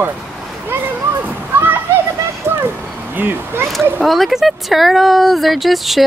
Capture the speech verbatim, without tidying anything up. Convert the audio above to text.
Yeah, they're more. Oh, I see the big one. You. Oh, look at the turtles. They're just chilling.